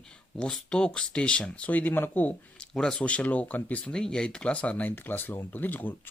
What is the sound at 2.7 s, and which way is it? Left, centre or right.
Speech, centre.